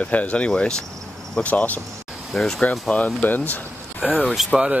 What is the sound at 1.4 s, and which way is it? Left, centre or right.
Speech, left.